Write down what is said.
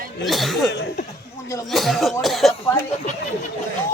மூஞ்சில மூஞ்சில ஓடுற பாவி.